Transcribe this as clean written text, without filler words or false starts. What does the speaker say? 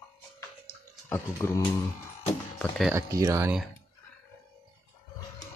Aku groom pakai Akira ni.